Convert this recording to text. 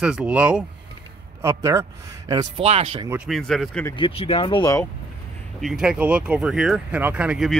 Says low up there, and it's flashing, which means that it's going to get you down to low. You can take a look over here, and I'll kind of give you